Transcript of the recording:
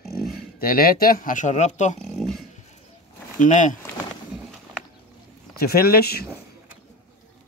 3 عشان الرابطة ما تفلش.